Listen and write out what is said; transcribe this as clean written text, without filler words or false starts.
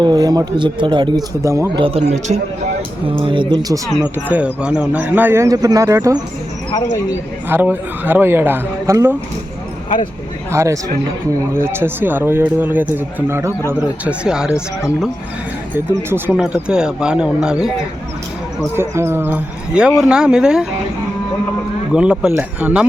ఏమటుకు చెప్తాడో అడిగి చూద్దాము బ్రదర్ని వచ్చి. ఎద్దులు చూసుకున్నట్టయితే బాగానే ఉన్నాయి. నా ఏం చెప్పినా రేటు? 67? పనులు? ఆర్ఎస్ పనులు. ఇది వచ్చేసి 67,000కి అయితే చెప్తున్నాడు బ్రదర్. వచ్చేసి ఆర్ఎస్ పనులు. ఎద్దులు చూసుకున్నట్టయితే బాగానే ఉన్నవి. ఓకే, ఏ ఊరినా మీదే? గుండ్లపల్లె.